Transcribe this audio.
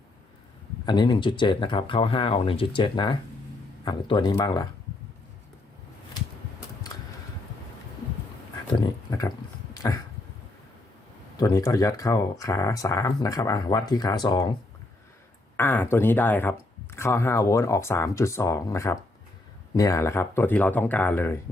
อันนี้ 1.7 นะครับ เข้า 5 ออก 1.7 นะ อ่ะแล้วตัวนี้บ้างล่ะ ตัวนี้นะครับอ่ะ ตัวนี้ก็ยัดเข้าขา 3 นะครับอ่ะวัดที่ขา 2ตัวนี้ได้ครับ เข้า 5 โวลต์ออก 3.2 นะครับ เนี่ยแหละครับ ตัวที่เราต้องการเลย